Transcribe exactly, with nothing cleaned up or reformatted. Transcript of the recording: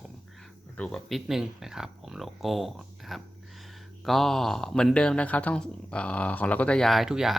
ดูแบบนิดนึงนะครับผมโลโก้นะครับ ก็เหมือนเดิมนะครับทั้งของเราก็จะย้ายทุกอย่าง